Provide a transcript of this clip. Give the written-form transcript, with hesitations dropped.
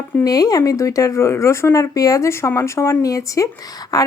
নেই, আমি দুইটা রসুন আর পেঁয়াজ সমান সমান নিয়েছি। আর